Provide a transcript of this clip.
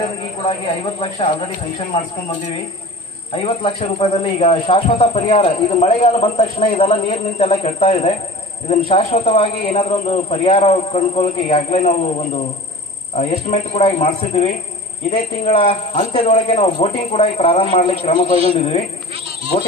ಕೂಡ 50 lakh already sanction ಮಾಡಿಸ್ಕೊಂಡು ಬಂದೀವಿ. 50 ಲಕ್ಷ ರೂಪಾಯಿದಲ್ಲಿ ಈಗ ಶಾಶ್ವತ ಪರಿಹಾರ, ಇದು ಮಳೆಗಾಲ ಬಂದ ತಕ್ಷಣ ಇದೆಲ್ಲ ನೀರು ನಿಂತೆಲ್ಲ ಕೆಡ್ತಾ ಇದೆ. ಇದನ್ನು ಶಾಶ್ವತವಾಗಿ ಏನಾದರೂ ಒಂದು ಪರಿಹಾರ ಕಂಡುಕೊಳ್ಳೋಕೆ ಈಗಾಗಲೇ ನಾವು ಒಂದು ಎಸ್ಟಿಮೇಟ್ ಕೂಡ ಮಾಡಿಸಿದ್ದೀವಿ. ಇದೇ ತಿಂಗಳ ಅಂತ್ಯದೊಳಗೆ ನಾವು ಬೋಟಿಂಗ್ ಕೂಡ ಪ್ರಾರಂಭ ಮಾಡ್ಲಿಕ್ಕೆ ಕ್ರಮ ಕೈಗೊಂಡಿದ್ದೀವಿ. ಬೋಟಿಂಗ್.